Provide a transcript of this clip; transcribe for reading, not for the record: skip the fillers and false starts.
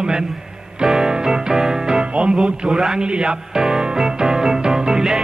Män. Ombord Toranglia.